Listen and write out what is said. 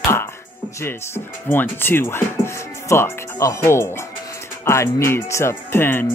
I just want to fuck a hole. I need to.